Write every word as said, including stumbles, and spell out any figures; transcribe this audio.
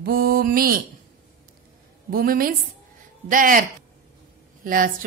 Bhumi. Bhumi means the earth. Last.